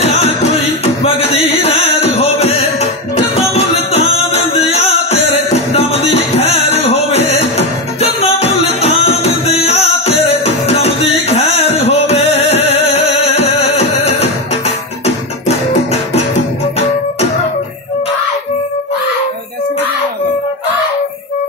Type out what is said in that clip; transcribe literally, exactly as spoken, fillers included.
कोई वगदी नहर होवे, चन्ना मुल्तान दिया तेरे दम दी खैर होवे, चन्ना मुल्तान दिया तेरे दम दी खैर होवे।